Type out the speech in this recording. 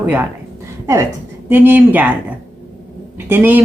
Uyarlayın. Evet, deneyim geldi. Deneyim.